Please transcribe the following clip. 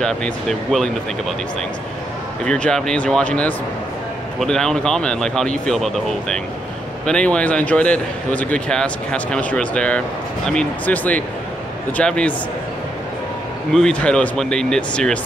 Japanese if they're willing to think about these things. If you're Japanese and you're watching this, put it down in a comment. Like, how do you feel about the whole thing? But anyways, I enjoyed it. It was a good cast. Cast chemistry was there. I mean, seriously, the Japanese movie title is When They Knit Seriously.